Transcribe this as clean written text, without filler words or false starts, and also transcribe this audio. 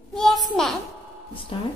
Yes, ma'am. Start.